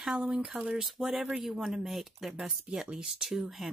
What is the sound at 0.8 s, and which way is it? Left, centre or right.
Speech, centre.